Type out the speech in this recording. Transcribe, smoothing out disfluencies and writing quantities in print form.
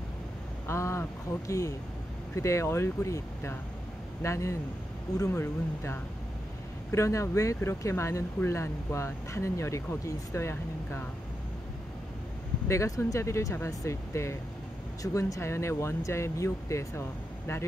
아, 거기 그대의 얼굴이 있다. 나는 울음을 운다. 그러나 왜 그렇게 많은 혼란과 타는 열이 거기 있어야 하는가? 내가 손잡이를 잡았을 때 죽은 자연의 원자에 미혹돼서 나를